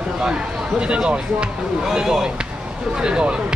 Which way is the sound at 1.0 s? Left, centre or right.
Centre.